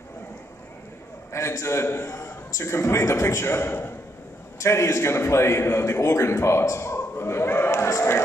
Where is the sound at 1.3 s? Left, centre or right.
Left.